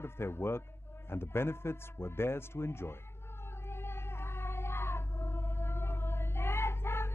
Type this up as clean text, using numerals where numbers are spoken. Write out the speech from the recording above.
Of their work, and the benefits were theirs to enjoy.